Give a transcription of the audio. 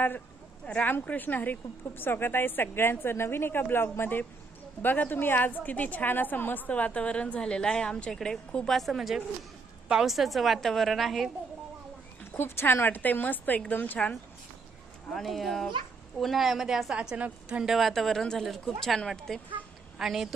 रामकृष्ण हरी. खूप खूप स्वागत आहे सगळ्यांचं नवीन एका ब्लॉगमध्ये. बघा तुम्ही, आज किती छान असं मस्त वातावरण झालेलं आहे आमच्या इकडे. खूप असं म्हणजे पावसाचं वातावरण आहे, खूप छान वाटतंय, मस्त एकदम छान. आणि उन्हाळ्यामध्ये असं अचानक थंड वातावरण झालं, खूप छान वाटते. आणि.